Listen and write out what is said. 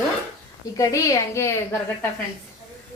ಈ ಕಡೆ ಹಂಗೆ ಗರ್ಗಟ್ಟ ಫ್ರೆಂಡ್ಸ್.